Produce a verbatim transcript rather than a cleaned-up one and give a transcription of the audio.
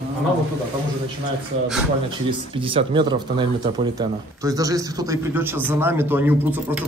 А нам вот туда, там уже начинается буквально через пятьдесят метров тоннель метрополитена. То есть даже если кто-то и придет сейчас за нами, то они упрутся просто.